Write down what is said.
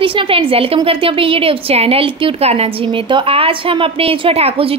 Krishna friends, welcome करती हूँ अपने YouTube channel cute Kanha ji में। तो आज हम अपने ठाकुर जी।